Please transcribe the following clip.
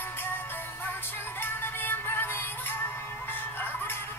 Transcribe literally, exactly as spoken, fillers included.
생각을 멈춘다. Maybe I'm running. 얼굴에도.